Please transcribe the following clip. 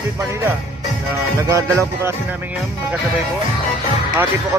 Manila. Nagdalaw po klase namin ngayon, magkasabay po. Hati po.